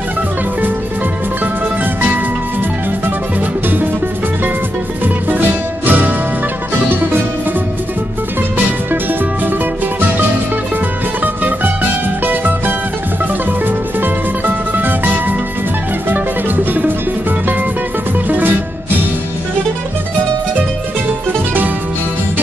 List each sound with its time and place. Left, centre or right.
5.9 s music: right
11.4 s music: right